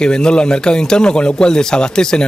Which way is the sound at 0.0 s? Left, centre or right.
Centre.